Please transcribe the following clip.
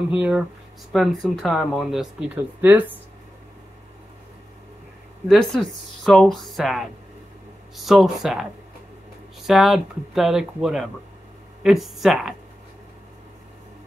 Here, spend some time on this because this is so sad. So sad. Sad, pathetic, whatever. It's sad.